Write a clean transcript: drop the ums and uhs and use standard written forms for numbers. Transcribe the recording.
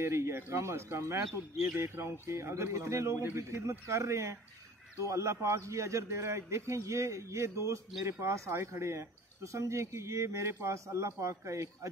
रही है कम अज़ कम। मैं तो ये देख रहा हूँ कि अगर इतने लोगों की खिदमत कर रहे हैं तो अल्लाह पाक ये अजर दे रहा है। देखें ये दोस्त मेरे पास आए खड़े हैं, तो समझें कि ये मेरे पास अल्लाह पाक का एक।